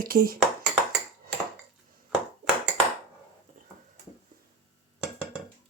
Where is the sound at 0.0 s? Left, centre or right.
Right.